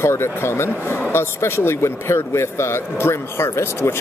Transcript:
Card at common, especially when paired with Grim Harvest, which